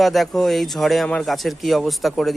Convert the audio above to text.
দেখো এই ঝড়ে আমার গাছের কি অবস্থা করে।